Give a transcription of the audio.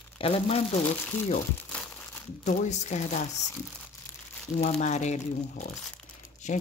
Ela mandou aqui, ó, dois cardacinhos, um amarelo e um rosa. Gente,